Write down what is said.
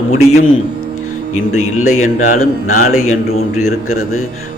முடியும். இன்று இல்லை என்றாலும் நாளை என்று ஒன்று இருக்கிறது.